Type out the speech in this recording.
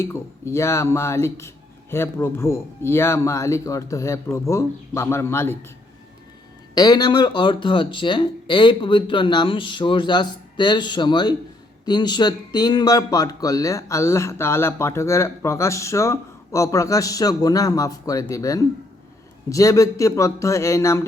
ইয়া মালিক, হে প্রভু। ইয়া মালিক অর্থ হে প্রভু বা আমার মালিক। এই নামের অর্থ হচ্ছে এই পবিত্র নাম সূর্যাস্তের সময় 303 বার পাঠ করলে আল্লাহ তাআলা পাঠকের প্রকাশ্য ও অপ্রকাশ্য গুনাহ মাফ করে দিবেন। যে ব্যক্তি প্রত্যহ এই নামটি